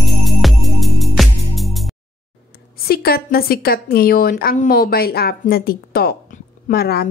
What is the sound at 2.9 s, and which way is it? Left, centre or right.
A woman's voice, left.